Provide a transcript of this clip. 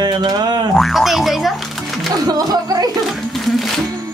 Pati isa-isa? Oo, pero.